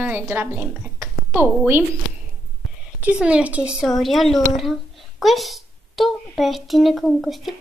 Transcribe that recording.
Della Blind Bag. Poi ci sono gli accessori. Allora, questo pettine con questi.